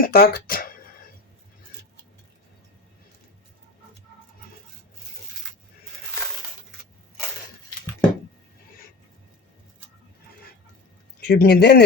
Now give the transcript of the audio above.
Інтакт. Щоб ніде не